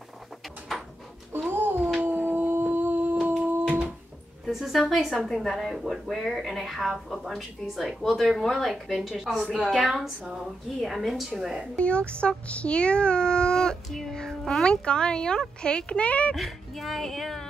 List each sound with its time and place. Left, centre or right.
1.5 s cat: right
2.0 s a sound: right
4.5 s a woman's voice: centre
11.8 s a child's voice: left
13.8 s child singing: centre
14.7 s a child's voice: centre
16.3 s speech: centre